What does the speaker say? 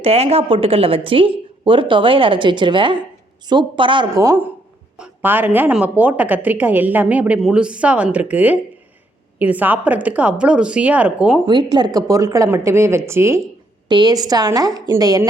தேங்காய் பொட்டுக்கல்ல வச்சு ஒரு துவையல் அரைச்சி வச்சுருவேன். சூப்பராக இருக்கும். பாருங்கள், நம்ம போட்ட கத்திரிக்காய் எல்லாமே அப்படியே முழுசாக வந்திருக்கு. இது சாப்பிட்றதுக்கு அவ்வளோ ருசியாக இருக்கும். வீட்டில் இருக்க பொருட்களை மட்டுமே வச்சு டேஸ்டான இந்த எண்ணெய்.